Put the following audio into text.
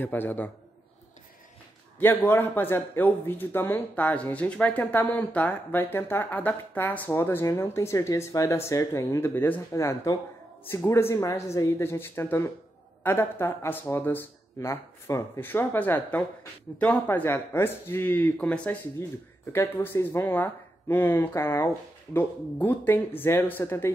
Rapaziada, ó. E agora, rapaziada, é o vídeo da montagem. A gente vai tentar montar, vai tentar adaptar as rodas. A gente não tem certeza se vai dar certo ainda, beleza, rapaziada? Então, segura as imagens aí da gente tentando adaptar as rodas na Fan. Fechou, rapaziada? Então, rapaziada, antes de começar esse vídeo, eu quero que vocês vão lá no canal do Guten 073.